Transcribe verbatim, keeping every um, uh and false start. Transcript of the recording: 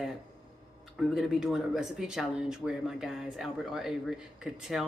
We were gonna be doing a recipe challenge where my guys, Albert or Avery, could tell